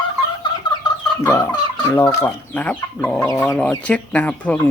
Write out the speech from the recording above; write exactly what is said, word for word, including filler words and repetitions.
ก็รอก่อนนะครับ รอรอเช็คนะครับพวก